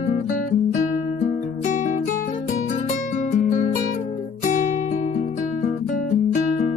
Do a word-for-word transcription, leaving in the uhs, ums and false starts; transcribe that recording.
(no speech)